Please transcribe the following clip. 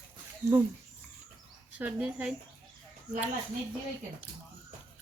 બૂમ. શરદી થાય. લાલા નહીં દીવાય કે.